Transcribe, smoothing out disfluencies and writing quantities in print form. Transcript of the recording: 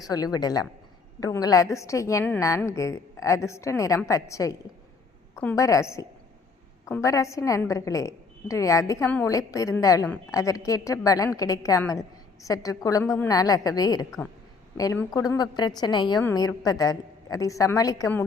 சொல்லிவிடலாம். இன்று உங்கள் அதிர்ஷ்ட எண் 4, அதிர்ஷ்ட நிறம் பச்சை. கும்பராசி. கும்பராசி நண்பர்களே, இன்று அதிகம் உழைப்பு இருந்தாலும் அதற்கேற்ற பலன் கிடைக்காமல் சற்று குழம்பும் நாளாகவே இருக்கும். மேலும் குடும்ப பிரச்சனையும் இருப்பதால் அதை சமாளிக்க.